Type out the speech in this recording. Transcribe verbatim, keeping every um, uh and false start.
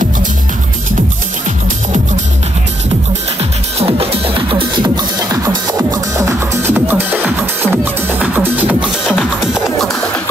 (no speech)